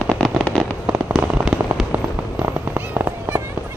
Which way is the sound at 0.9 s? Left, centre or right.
Centre.